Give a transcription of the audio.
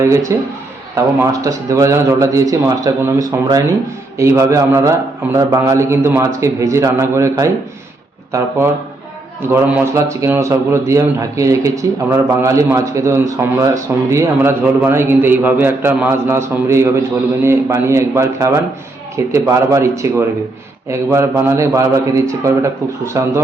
হয়ে গেছে। তারপর মাছটা সিদ্ধ করার জন্য জলটা দিয়েছি, মাছটা কোনো আমি সমরাইনি। এইভাবে আমরা বাঙালি কিন্তু মাছকে ভেজে রান্না করে খাই। তারপর গরম মশলা, চিকেন মশলা সবগুলো দিয়ে আমি ঢাকিয়ে রেখেছি। আমরা বাঙালি মাছকে তো সমরিয়ে আমরা ঝোল বানাই, কিন্তু এইভাবে একটা মাছ না সমরিয়ে এইভাবে ঝোল বানিয়ে একবার খাবেন, খেতে বারবার ইচ্ছে করবে। একবার বানালে বারবার খেতে ইচ্ছে করবে। এটা খুব সুস্বাদু।